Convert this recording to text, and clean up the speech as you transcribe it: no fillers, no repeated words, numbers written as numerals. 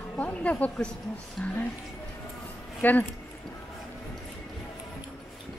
Wonderful Christmas. Ganun.